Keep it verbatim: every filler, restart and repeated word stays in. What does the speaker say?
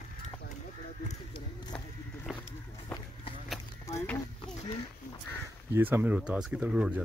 ये सामने रोहतास की तरफ रोड जाती।